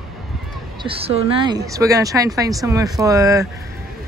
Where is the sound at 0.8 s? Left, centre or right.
Centre.